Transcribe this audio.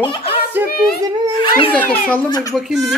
Sürprizimi veriyorum. Bir dakika sallama bir bakayım.